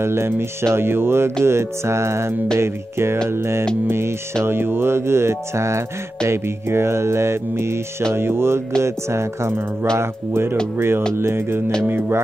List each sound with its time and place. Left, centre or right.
0.0 s speech: right